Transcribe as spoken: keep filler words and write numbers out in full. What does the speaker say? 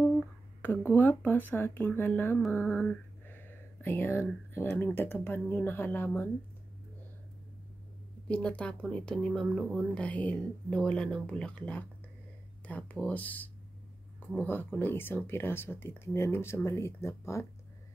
Kagwapa sa aking halaman. Ayan, ang aming tagabanyo na halaman. Pinatapon ito ni ma'am noon dahil nawala ng bulaklak. Tapos, kumuha ako ng isang piraso at itinanim sa maliit na pot.